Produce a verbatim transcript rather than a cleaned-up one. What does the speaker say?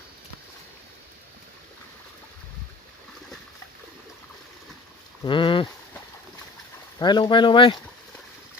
อืม ไปลงไปลงไป